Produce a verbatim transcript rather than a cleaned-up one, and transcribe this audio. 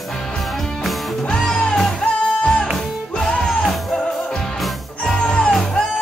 Oh, oh, oh, oh, oh.